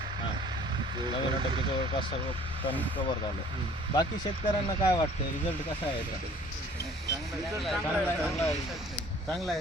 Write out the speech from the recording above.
हां, 99% जवळपास सर्व तण कव्हर झालं. बाकी शेतकऱ्यांना काय वाटतं, रिझल्ट कसा आहे याचा? चांगला आहे, चांगला आहे, चांगला आहे.